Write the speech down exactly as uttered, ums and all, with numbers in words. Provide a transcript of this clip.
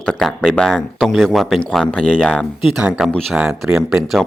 ตะกักไปบ้าง ต้องเรียกว่าเป็นความพยายามที่ทางกัมพูชาเตรียมเป็นเจ้า